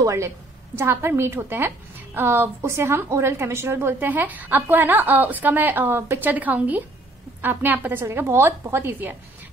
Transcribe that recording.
Lower lip जहां पर meet होते हैं, उसे हम ओरल कमिशरल बोलते हैं। आपको है ना उसका मैं पिक्चर दिखाऊंगी, अपने आप पता चलेगा, बहुत बहुत ईजी है।